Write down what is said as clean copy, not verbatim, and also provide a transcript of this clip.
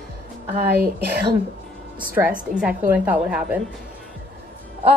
I am stressed, exactly what I thought would happen.